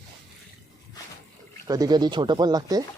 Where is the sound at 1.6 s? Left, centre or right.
Centre.